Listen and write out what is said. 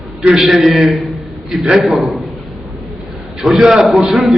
Döşeği ipek olur. Çocuğa kurşun.